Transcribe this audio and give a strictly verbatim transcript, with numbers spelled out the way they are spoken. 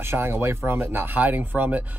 Shying away from it, not hiding from it.